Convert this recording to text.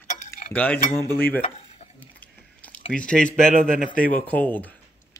Guys, you won't believe it. These taste better than if they were cold.